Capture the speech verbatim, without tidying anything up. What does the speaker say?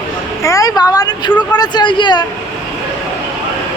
এই বাবা শুরু করেছে ওই যে।